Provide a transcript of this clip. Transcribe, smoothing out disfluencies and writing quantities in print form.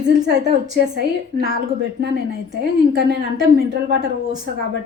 Whistles అయితే వచ్చేసాయి, 4 పెట్టినా నేనైతే. ఇంకా నేను అంటే మినరల్ వాటర్ పోస్తా కాబట్టి.